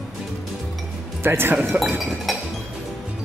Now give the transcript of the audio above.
再讲。